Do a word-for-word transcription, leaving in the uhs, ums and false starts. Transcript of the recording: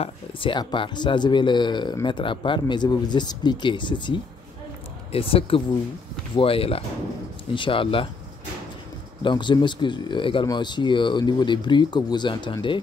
C'est à part. Ça, je vais le mettre à part, mais je vais vous expliquer ceci et ce que vous voyez là, Inch'Allah. Donc, je m'excuse également aussi euh, au niveau des bruits que vous entendez.